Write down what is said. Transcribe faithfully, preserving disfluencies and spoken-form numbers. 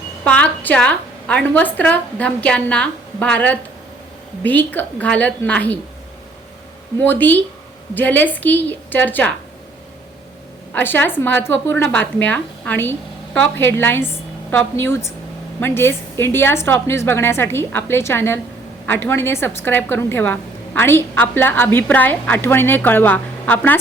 पाकच्या अण्वस्त्र धमक्यांना भारत भीक घालत नाही, मोदी झेलेन्स्की चर्चा. अशाच महत्त्वपूर्ण बातम्या आणि top headlines, top news म्हणजेच India's top news बघण्यासाठी आपले चॅनल आठवणीने सबस्क्राईब करून ठेवा आणि आपला अभिप्राय आठवणीने कळवा. आपणास.